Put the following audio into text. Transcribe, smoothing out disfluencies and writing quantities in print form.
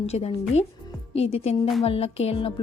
మంచిదండి. ఇది తినడం వల్ల కీళ్ళ నొప్పులు.